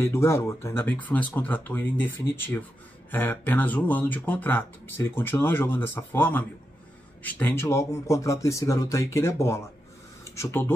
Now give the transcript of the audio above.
Do garoto. Ainda bem que o Fluminense contratou ele em definitivo. É apenas um ano de contrato. Se ele continuar jogando dessa forma, amigo, estende logo um contrato desse garoto aí que ele é bola. Chutou